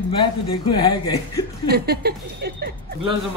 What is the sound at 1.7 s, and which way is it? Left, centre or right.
Speech, right.